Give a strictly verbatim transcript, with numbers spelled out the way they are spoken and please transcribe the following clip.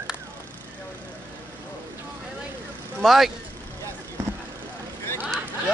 Mike.